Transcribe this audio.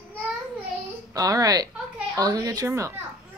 All right. Okay, I'll go get your milk.